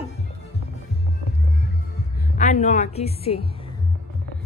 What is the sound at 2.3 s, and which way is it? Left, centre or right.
A woman's voice, centre.